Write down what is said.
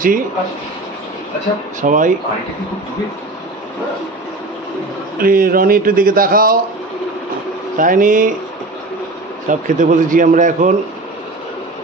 সবাই। রনি একটু দিকে তাকাও, তাইনি সব খেতে বসেছি আমরা এখন।